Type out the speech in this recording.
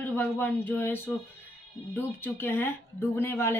भगवान जो है सो डूब चुके हैं, डूबने वाले।